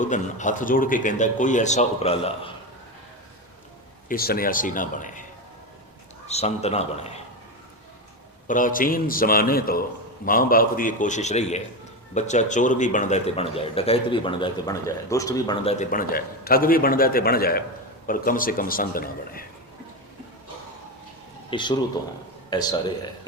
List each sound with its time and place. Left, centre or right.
0.0 s speech: centre
4.1 s speech: left
6.2 s a man's voice: centre
8.4 s speech: left
21.5 s a man's voice: centre